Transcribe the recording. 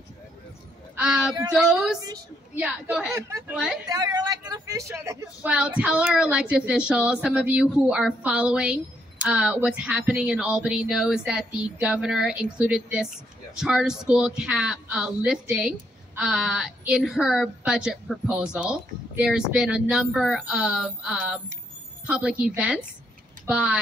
Those, yeah, go ahead. What? Tell your elected official. Well, tell our elected officials, some of you who are following what's happening in Albany knows that the governor included this charter school cap lifting in her budget proposal. There's been a number of public events by